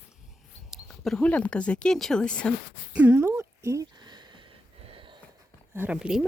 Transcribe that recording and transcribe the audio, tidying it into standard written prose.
Прогулянка закінчилася. Ну і граблі.